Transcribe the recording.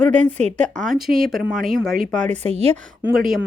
அவருடன் சேர்த்து ஆஞ்சநேய பெருமானையும் வழிபாடு செய்ய உங்களுடைய